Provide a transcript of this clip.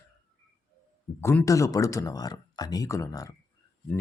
గుంటలో పడుతున్నవారు అనేకులు ఉన్నారు.